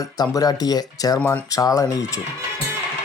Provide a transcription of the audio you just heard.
തമ്പുരാട്ടിയെ chairman ഷാളണിയിച്ചു.